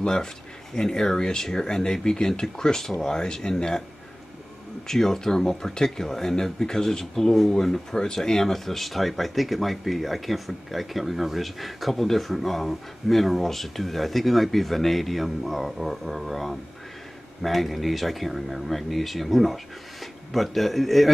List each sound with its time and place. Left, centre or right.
0.0 s speech: centre
4.8 s speech: centre